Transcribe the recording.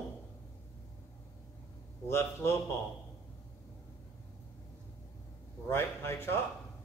Left low palm. Right high chop.